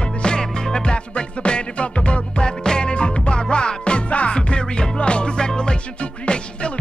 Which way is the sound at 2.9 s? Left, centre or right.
Left.